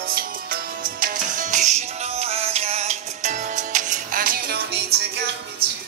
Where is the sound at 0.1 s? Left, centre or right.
Right.